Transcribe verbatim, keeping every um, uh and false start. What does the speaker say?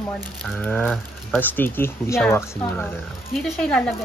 Ah, pa sticky, hindi siya Yeah, wax siguro. oo. Ano. Dito siya ilalagay.